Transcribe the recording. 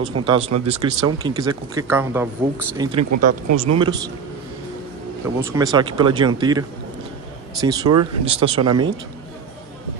Os contatos na descrição. Quem quiser qualquer carro da Volks, entre em contato com os números. Então vamos começar aqui pela dianteira. Sensor de estacionamento.